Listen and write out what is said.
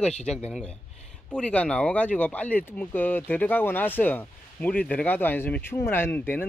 시작되는 거예요. 뿌리가 나와 가지고 빨리 들어가고 나서 물이 들어가도 아니으면 충분한 되는.